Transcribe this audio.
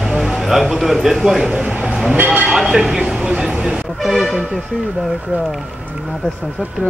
రాకపోతే వారు చేసుకోవాలి కదా. మొత్తం పెంచేసి డైరెక్ట్గా నాటేస్తాం సార్.